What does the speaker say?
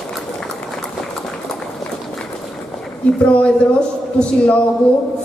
Η πρόεδρος του Συλλόγου.